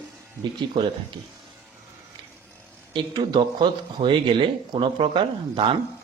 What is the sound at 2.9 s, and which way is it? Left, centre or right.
Speech, right.